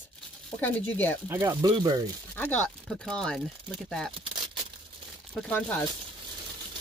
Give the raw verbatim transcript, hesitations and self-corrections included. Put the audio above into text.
What kind did you get? I got blueberry. I got pecan. Look at that. Pecan pies.